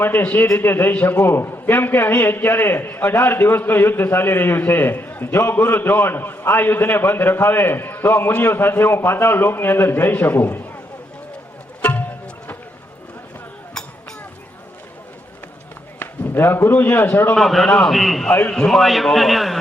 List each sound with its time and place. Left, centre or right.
0.0 s a man's voice: left
11.8 s music: left
16.0 s a man's voice: left
17.3 s a man's voice: centre